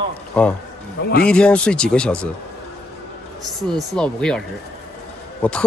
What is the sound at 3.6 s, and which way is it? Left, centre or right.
Speech, centre.